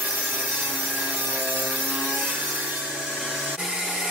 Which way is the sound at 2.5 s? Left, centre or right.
Right.